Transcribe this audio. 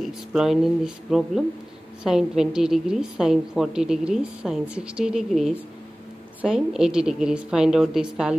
Explained in this problem. Sin 20 degrees, sin 40 degrees, sin 60 degrees, sin 80 degrees. Find out these values.